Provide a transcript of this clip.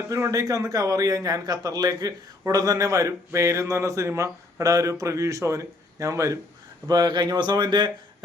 താല്പര്യം ഉണ്ടെങ്കിൽ അന്ന് കവർ ചെയ്യാൻ ഞാൻ ഖത്തറിലേക്ക് ഉടൻ തന്നെ വരും. പേരെന്ന് പറഞ്ഞ സിനിമയുടെ ഒരു പ്രിവ്യൂ ഷോന് ഞാൻ വരും. അപ്പോൾ കഴിഞ്ഞ ദിവസം എന്റെ